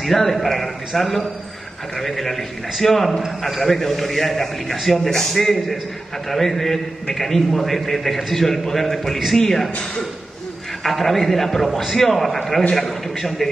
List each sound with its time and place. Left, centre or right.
0.0 s a man's voice: centre
10.8 s a man's voice: centre